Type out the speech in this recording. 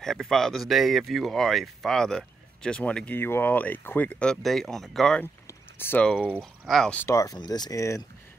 Happy Father's Day if you are a father. Just want to give you all a quick update on the garden. So I'll start from this end.